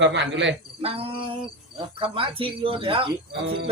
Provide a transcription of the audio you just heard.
ประมาณอยู่เลย นั่งสมาธิอยู่แล้ว